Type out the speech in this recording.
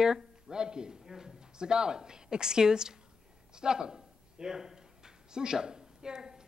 Here. Radke. Here. Segali. Excused. Stefan. Here. Susha. Here.